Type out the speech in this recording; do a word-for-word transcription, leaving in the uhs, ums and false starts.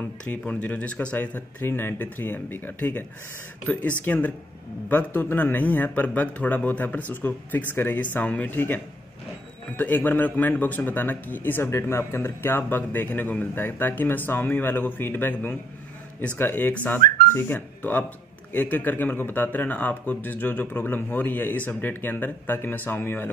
Three point zero, जिसका size था three ninety three M B का, ठीक है। तो इसके अंदर बग तो उतना नहीं है, पर बग थोड़ा बहुत है, पर उसको फिक्स करेगी Xiaomi, ठीक है। तो एक बार मेरे कमेंट बॉक्स में बताना कि इस अपडेट में आपके अंदर क्या बग देखने को मिलता है, ताकि मैं Xiaomi वालों को फीडबैक दूं इसका एक साथ, ठीक है। तो आप एक एक करके मेरे को बताते रहना आपको जिस जो जो प्रॉब्लम हो रही है इस अपडेट के अंदर, ताकि मैं Xiaomi वालों।